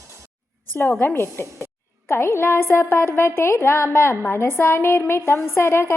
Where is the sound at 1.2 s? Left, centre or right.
Left.